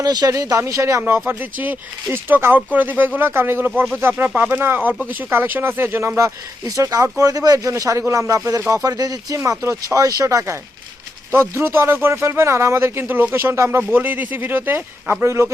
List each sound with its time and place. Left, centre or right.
0.0 s speech: right
1.3 s speech: right
6.1 s speech: right
7.7 s speech: right
9.4 s speech: right
11.3 s speech: right
13.9 s speech: right